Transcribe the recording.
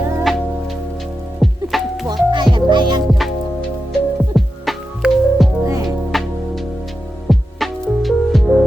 บอกไอ้กันไอ้ยัง นี่